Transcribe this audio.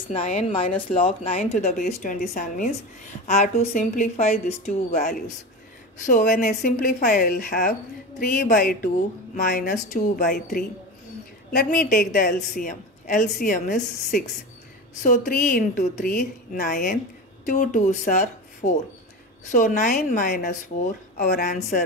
9 minus log 9 to the base 27 means I have to simplify these two values. So when I simplify, I will have 3 by 2 minus 2 by 3. Let me take the LCM. LCM is 6. So 3 into 3, 9, 2 2s are 4. So 9 minus 4, our answer.